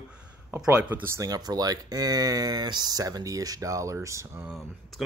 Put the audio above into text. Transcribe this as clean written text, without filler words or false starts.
I'll probably put this thing up for like 70-ish dollars. It's going